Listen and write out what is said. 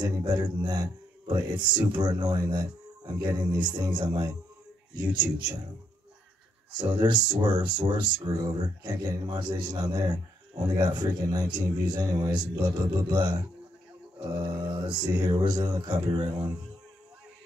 Any better than that, but it's super annoying that I'm getting these things on my YouTube channel. So there's Swerve screwed over. Can't get any monetization on there. Only got freaking 19 views anyways. Blah, blah, blah, blah. Let's see here. Where's the copyright one?